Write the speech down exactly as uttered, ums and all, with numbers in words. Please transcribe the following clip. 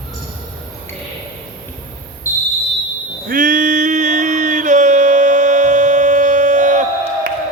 File!